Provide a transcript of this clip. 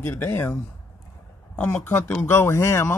Give a damn. I'm gonna come through and go ham.